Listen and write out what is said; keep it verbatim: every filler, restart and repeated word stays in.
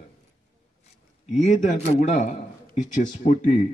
ఏ దాంట్లో కూడా ఈ చెస్ పోటీ.